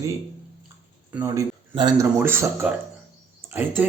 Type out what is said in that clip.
ఇది నరేంద్ర మోడీ సర్కార్. అయితే.